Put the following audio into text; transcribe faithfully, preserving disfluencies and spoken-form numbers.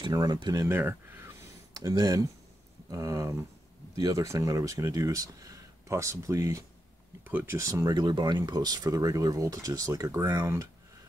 Gonna run a pin in there. And then um, the other thing that I was gonna do is possibly put just some regular binding posts for the regular voltages, like a ground,